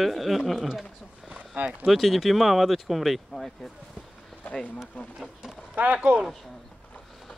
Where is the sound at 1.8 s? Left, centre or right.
Centre.